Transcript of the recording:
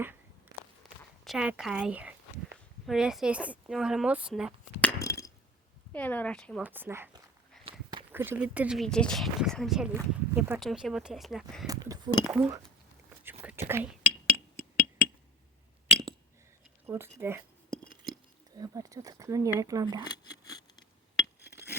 Czekaj. Może jest może mocne. Nie no, raczej mocne. Tylko żeby też widzieć, czy sąsiedzi nie patrzą się, bo to jest na podwórku. Szybko, czekaj. Kurde. To za bardzo tak no nie wygląda.